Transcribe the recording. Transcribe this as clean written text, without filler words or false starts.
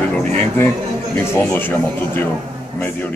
Dell'Oriente, in fondo siamo tutti Medio.